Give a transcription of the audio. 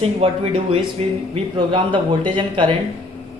What we do is we program the voltage and current.